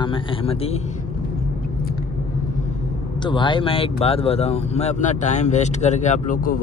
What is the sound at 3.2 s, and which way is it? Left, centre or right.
Speech, centre.